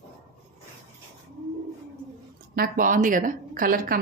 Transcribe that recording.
నాకు బాగుంది కదా కలర్.